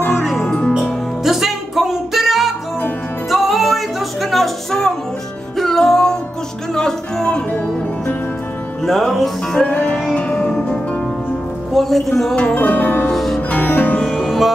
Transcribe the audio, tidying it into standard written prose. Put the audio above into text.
Desencontrado, doidos que nós somos, loucos que nós fomos. Não sei qual é de nós.